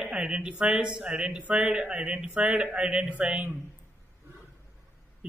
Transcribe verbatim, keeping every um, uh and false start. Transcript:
Identifies, identified, identified, identifying.